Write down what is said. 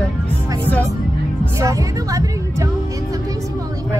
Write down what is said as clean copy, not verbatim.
So you either love it or you don't, and sometimes you only